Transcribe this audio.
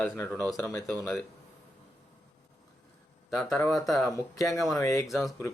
అవసరం అయితే ఉన్నది. దాని తర్వాత ముఖ్యంగా మనం ఏ ఎగ్జామ్స్